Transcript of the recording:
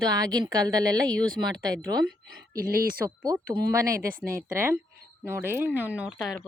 ಇದು ಆಗಿನ ಕಾಲದಲ್ಲೆಲ್ಲ ಯೂಸ್ ಮಾಡ್ತಾಯಿದ್ರು. ಇಲ್ಲಿ ಸೊಪ್ಪು ತುಂಬಾ ಇದೆ ಸ್ನೇಹಿತರೆ, ನೋಡಿ ನೀವು ನೋಡ್ತಾ ಇರ್ಬೋದು.